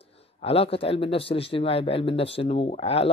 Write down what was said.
علاقة علم النفس الاجتماعي بعلم النفس النمو.